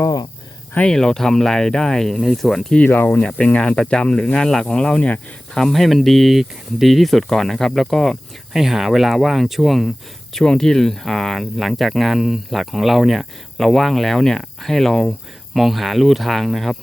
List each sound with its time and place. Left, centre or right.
0.9 s speech: centre
2.8 s speech: left
3.1 s speech: left
4.9 s speech: left
5.5 s speech: centre
8.5 s speech: centre
10.3 s speech: centre
15.5 s speech: centre